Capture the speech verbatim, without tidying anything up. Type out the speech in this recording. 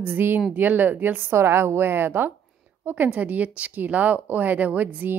التزيين ديال ديال السرعة هو هذا، وكانت هذه هي التشكيلة وهذا هو التزيين.